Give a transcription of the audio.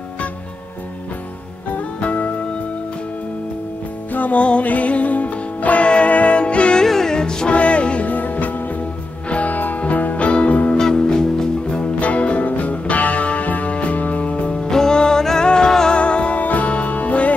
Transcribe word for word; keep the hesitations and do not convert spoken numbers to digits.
Come on in when it's raining. Go on out when.